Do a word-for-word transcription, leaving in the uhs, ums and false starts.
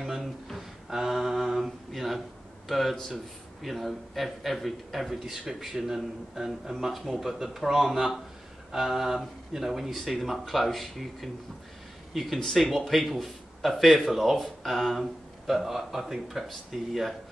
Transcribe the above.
Um, you know, birds of you know every every description and, and, and much more. But the piranha, um, you know, when you see them up close, you can you can see what people are fearful of. Um, but I, I think perhaps the uh,